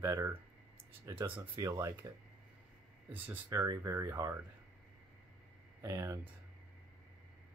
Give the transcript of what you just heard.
Better. It doesn't feel like it. It's just very, very hard. And